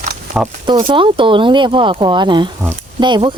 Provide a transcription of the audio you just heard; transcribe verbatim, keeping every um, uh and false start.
ครับ ตัวสองตัวนึงเด้พ่อขอนะครับ ได้บ่